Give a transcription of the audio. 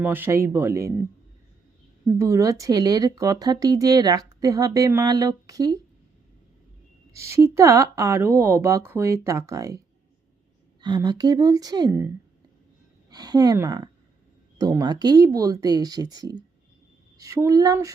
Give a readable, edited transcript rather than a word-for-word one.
মশাই বলেন, বুড়ো ছেলের কথাটি যে রাখতে হবে মা লক্ষ্মী। সীতা আরও অবাক হয়ে তাকায়। আমাকে বলছেন? হ্যাঁ মা, তোমাকেই বলতে এসেছি। শুনলাম।